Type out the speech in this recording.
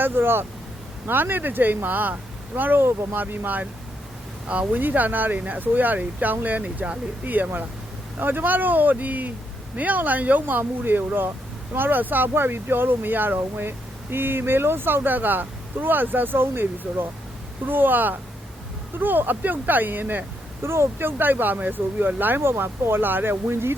ဆိုတော့9နှစ်တစ်ချိန်မှာကျမတို့ဗမာပြည်မှာဝန်ကြီးဌာနတွေနဲ့အစိုးရတွေပြောင်းလဲနေကြလေသိရမလား။အော်ကျမတို့ဒီမင်းအောင်လှိုင်ရုံမာမှုတွေကိုတော့ကျမတို့ကစာဖွဲ့ပြီးပြောလို့မရတော့ဘူး။ဒီမေလို့စောက်တက်ကသူတို့ကဇက်ဆုံးနေပြီဆိုတော့သူတို့အပြုတ်တိုက်ရင်းနဲ့သူတို့ပြုတ်တိုက်ပါမယ်ဆိုပြီးတော့ line ပေါ်မှာပေါ်လာတဲ့ဝန်ကြီး